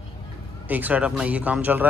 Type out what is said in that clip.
एक साइड अपना ये काम चल रहा है।